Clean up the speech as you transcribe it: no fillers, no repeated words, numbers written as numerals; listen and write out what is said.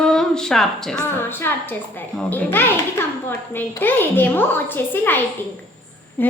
Sharp చేస్తారు. Sharp చేస్తారు. ఇంకా ఇది కంపార్ట్మెంట్, ఇదేమో వచ్చేసి లైటింగ్.